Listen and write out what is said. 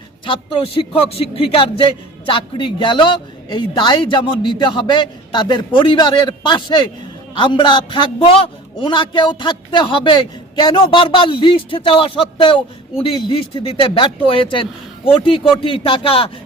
ছাত্র শিক্ষক শিক্ষিকার যে চাকরি গেল, এই দায় যেমন নিতে হবে, তাদের পরিবারের পাশে আমরা থাকব, ওনাকেও থাকতে হবে। কেন বারবার লিস্ট চাওয়া সত্ত্বেও উনি লিস্ট দিতে ব্যর্থ হয়েছেন? কোটি কোটি টাকা।